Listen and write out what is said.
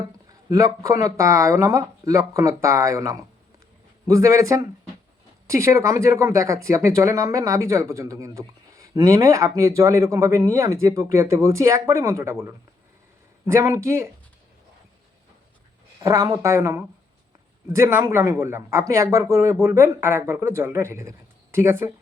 লক্ষণতায় নম, লক্ষণতায় নম। বুঝতে পেরেছেন? ঠিক সেরকম আমি যেরকম দেখাচ্ছি, আপনি জলে নামবেন, নাভি জল পর্যন্ত কিন্তু নেমে আপনি জল এরকমভাবে নিয়ে আমি যে প্রক্রিয়াতে বলছি একবারই মন্ত্রটা বলুন। যেমন কি রামতায় নম, যে নামগুলো আমি বললাম আপনি একবার করে বলবেন আর একবার করে জলটা ঢেলে দেবেন, ঠিক আছে?